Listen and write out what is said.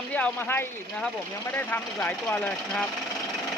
ที่เอามาให้อีกนะครับผมยังไม่ได้ทำอีกหลายตัวเลยนะครับ